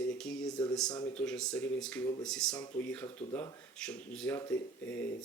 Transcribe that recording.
Які їздили самі теж з Рівенської області, сам поїхав туди, щоб взяти.